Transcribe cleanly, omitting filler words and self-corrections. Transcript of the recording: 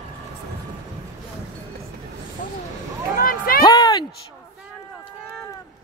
Come on, Sam! Punch!